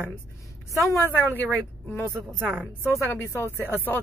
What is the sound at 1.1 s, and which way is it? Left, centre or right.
Speech, left.